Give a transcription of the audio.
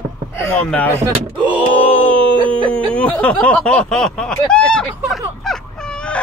Come on now. Oh!